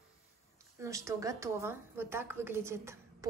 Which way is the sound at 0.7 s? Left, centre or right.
Centre.